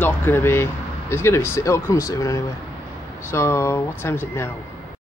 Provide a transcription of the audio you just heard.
Not going to be, it's going to be, it'll come soon anyway. So, what time is it now?